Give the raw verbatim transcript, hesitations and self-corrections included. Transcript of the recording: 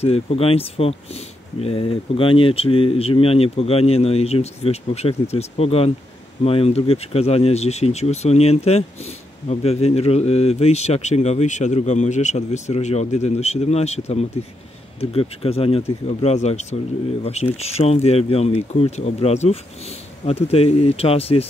Pogaństwo, poganie, czyli Rzymianie, poganie, no i rzymski gość powszechny to jest pogan. Mają drugie przykazanie z dziesięciu usunięte. Objawienie, Wyjścia, Księga Wyjścia, druga Mojżesza, dwudziesty rozdział od jeden do siedemnastu, tam o tych drugie przykazanie o tych obrazach, co właśnie czczą, wielbią i kult obrazów. A tutaj czas jest.